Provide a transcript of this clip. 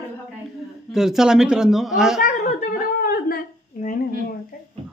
तर चला मित्रांनो. सागर भाऊ, तुम्ही तर ओळखत नाही. नाही नाही, हो, काय.